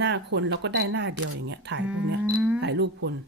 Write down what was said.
น้าคนแล้วก็ได้หน้าเดียวอย่างเงี้ยถ่ายพวกเนี้ยถ่ายรูปคน